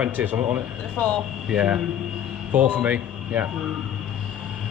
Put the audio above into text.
20 or something on it. 4. Yeah. 4 for me. Yeah.